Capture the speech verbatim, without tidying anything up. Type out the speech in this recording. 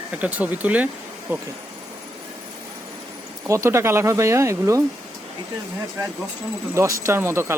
একটা ছবি তুলে। ওকে, কতটা কালার হয় ভাইয়া এগুলো? এটা ভাইয়া প্রায় দশটার মতো। দশটার মতো কালার।